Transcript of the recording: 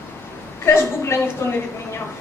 Кеш Гугля ніхто не відміняв.